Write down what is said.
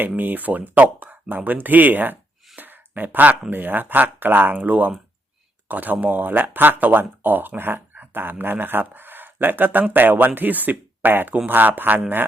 มีฝนตกบางพื้นที่ฮะ ในภาคเหนือภาคกลางรวมกทมและภาคตะวันออกนะฮะตามนั้นนะครับ และก็ตั้งแต่วันที่ 18 กุมภาพันธ์นะฮะ